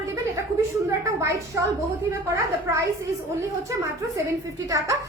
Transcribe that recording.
দিবেন। এটা খুবই সুন্দর একটা হোয়াইট শল, বহুথিমে করা। The price is only হচ্ছে মাত্র 750 টাকা।